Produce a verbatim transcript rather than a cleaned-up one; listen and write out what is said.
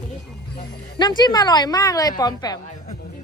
น้ำจิ้มอร่อยมากเลยปอมแปม